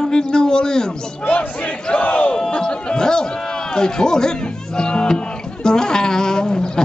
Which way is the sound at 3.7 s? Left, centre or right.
Centre.